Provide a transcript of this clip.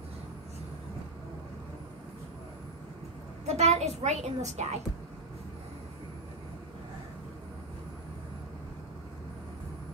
The bat is right in the sky.